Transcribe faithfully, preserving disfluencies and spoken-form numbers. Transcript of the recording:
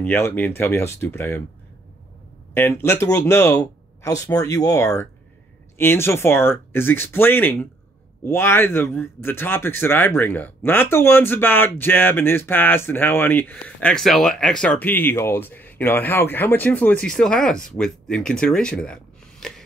Yell at me and tell me how stupid I am. And let the world know how smart you are insofar as explaining why the the topics that I bring up, not the ones about Jeb and his past and how many X L, X R P he holds, you know, and how, how much influence he still has with in consideration of that.